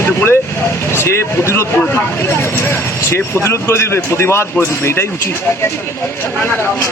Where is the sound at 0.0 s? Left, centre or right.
Left.